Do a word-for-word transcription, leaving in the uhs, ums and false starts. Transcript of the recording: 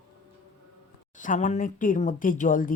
সামান্য একটু এর মধ্যে জল দিয়ে।